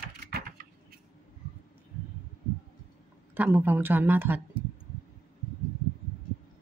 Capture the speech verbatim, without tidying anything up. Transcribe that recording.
Tạo một vòng tròn ma thuật.